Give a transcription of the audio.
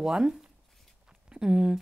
One.